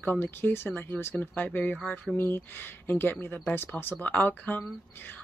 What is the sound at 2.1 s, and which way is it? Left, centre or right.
Speech, left.